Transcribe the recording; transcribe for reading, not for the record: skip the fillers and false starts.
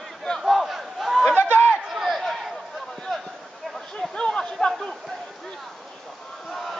Lève la tête. Rachid, c'est où Rachid Abdou?